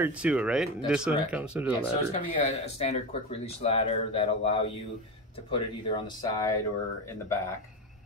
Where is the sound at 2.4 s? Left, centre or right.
Left.